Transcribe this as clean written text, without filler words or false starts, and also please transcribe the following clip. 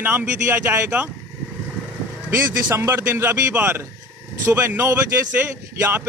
इनाम भी दिया जाएगा। 20 दिसंबर दिन रविवार सुबह 9 बजे से यहाँ पे।